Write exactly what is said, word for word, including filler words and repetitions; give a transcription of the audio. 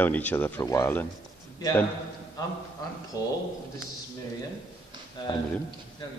Known each other for a while, and Yeah, then I'm, I'm Paul, and this is Miriam. Hi, Miriam.